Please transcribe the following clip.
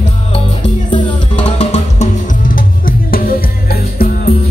La niña se lo deja.